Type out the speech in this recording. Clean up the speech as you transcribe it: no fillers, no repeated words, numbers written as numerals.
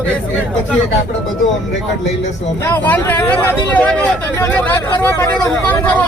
એક પછી એક આપણે બધું ઓન રેકોર્ડ લઈ લેશું અમે. ના, ઓન રેકોર્ડ નથી લેવાનું. તમે અમને રદ કરવા માટેનો હુકમ કરો.